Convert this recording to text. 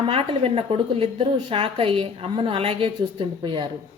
ఆ మాటలు విన్న కొడుకులిద్దరూ షాక్ అయ్యి అమ్మను అలాగే చూస్తుండిపోయారు.